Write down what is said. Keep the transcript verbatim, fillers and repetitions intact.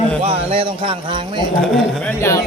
ว่าแล่ต้องข้างทางแน่